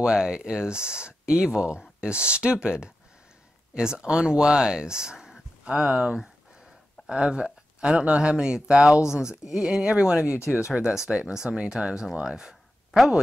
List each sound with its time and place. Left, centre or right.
0.0 s speech: centre
5.7 s speech: right
5.9 s a sound: centre
8.0 s speech: right